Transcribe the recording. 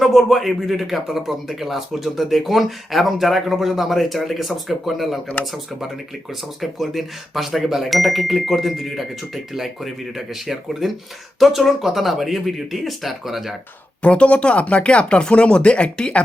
বলবো এই ভিডিওটাকে আপনারা প্রথম থেকে লাস্ট পর্যন্ত দেখুন এবং যারা এখনো পর্যন্ত আমার এই চ্যানেলটাকে সাবস্ক্রাইব করেন না, লাল কালার সাবস্ক্রাইব বাটনে ক্লিক করে সাবস্ক্রাইব করে দিন, পাশে থেকে বেল আইকনটাকে ক্লিক করে দিন, ভিডিওটাকে ছোট্ট একটি লাইক করে ভিডিওটাকে শেয়ার করে দিন। তো চলুন কথা না বাড়িয়ে ভিডিওটি স্টার্ট করা যাক। প্রথমত আপনাকে আপনার ফোনের মধ্যে একটি